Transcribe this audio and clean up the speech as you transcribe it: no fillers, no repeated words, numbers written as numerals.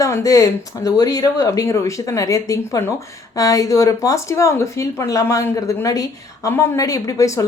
வந்து அந்த ஒரு இரவு அப்படிங்கிற ஒரு விஷயத்த நிறைய திங்க் பண்ணும். இது ஒரு பாசிட்டிவாக அவங்க ஃபீல் பண்ணலாமாங்கிறதுக்கு முன்னாடி அம்மா முன்னாடி எப்படி போய் சொல்ல.